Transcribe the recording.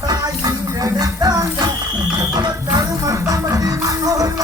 எடுத்தாங்க. அவர் கருமத்தம்பட்டி மண்ணூர்ல.